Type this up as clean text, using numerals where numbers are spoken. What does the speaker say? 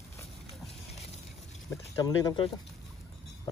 មិនចាំលេងតាមក្រោយចុះ។